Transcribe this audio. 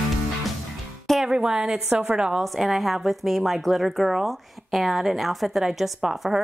Hey everyone, it's Sew for Dolls, and I have with me my glitter girl and an outfit that I just bought for her.